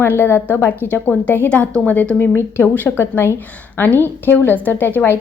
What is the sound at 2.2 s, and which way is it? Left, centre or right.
A woman's voice, left.